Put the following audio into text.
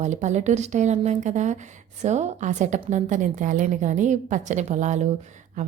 పల్లెటూరు స్టైల్ అన్నాం కదా, సో ఆ సెటప్నంతా నేను తేలేను, కానీ పచ్చని పొలాలు.